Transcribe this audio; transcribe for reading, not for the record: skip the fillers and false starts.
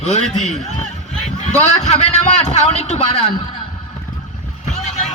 ওই দি। গলা খাবেন আমার, সাউন্ড একটু বাড়ান।